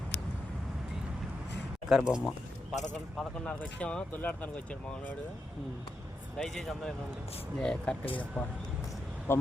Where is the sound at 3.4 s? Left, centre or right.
Centre.